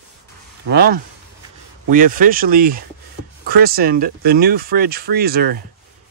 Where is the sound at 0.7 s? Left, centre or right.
Right.